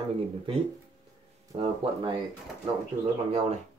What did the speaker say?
20.000 tiền phí. Cuộn này nó cũng tương đối bằng nhau này.